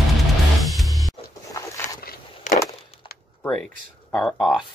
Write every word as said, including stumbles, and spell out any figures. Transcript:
Brakes are off.